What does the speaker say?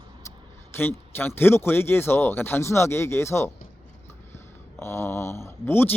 그냥 대놓고 얘기해서, 그냥 단순하게 얘기해서 모지.